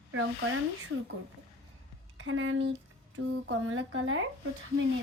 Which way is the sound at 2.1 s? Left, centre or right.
Right.